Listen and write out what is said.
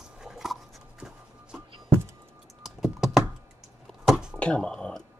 Come on.